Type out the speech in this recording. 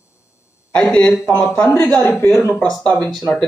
అయితే తమ తండ్రి గారి పేరును ప్రస్తావించినట్టు.